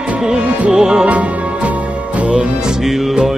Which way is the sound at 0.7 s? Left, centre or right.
Right.